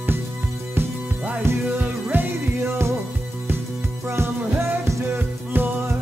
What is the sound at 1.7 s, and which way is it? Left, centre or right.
Music, right.